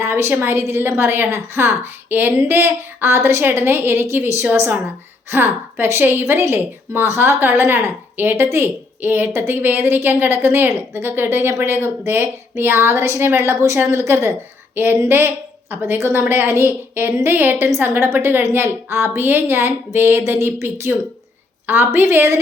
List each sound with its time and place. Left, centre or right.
0.0 s a woman's voice: right